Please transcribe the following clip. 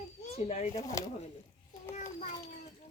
সিনারিটা ভালো হবে না।